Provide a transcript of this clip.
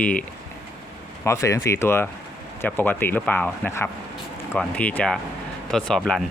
MOSFET ทั้ง 4 ตัวจะปกติหรือเปล่านะครับ ก่อนที่จะทดสอบ run.